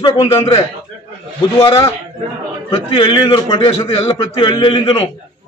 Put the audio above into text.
ಅಂತಂದ್ರೆ ಬುಧವಾರ ಪ್ರತಿ ಹಳ್ಳಿಯಿಂದ ಕೊರಟಗೆರೆ ಕ್ಷೇತ್ರ ಎಲ್ಲ ಪ್ರತಿ ಹಳ್ಳಿಯಿಂದನೂ.